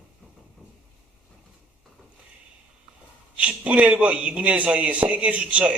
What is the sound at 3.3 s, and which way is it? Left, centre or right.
A man's voice, right.